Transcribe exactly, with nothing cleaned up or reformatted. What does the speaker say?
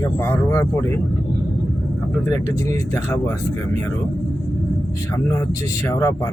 পার হওয়ার পরে আপনাদের একটা জিনিস দেখাবো আজকে আমি আরও। সামনে হচ্ছে শেওড়াপাড়া।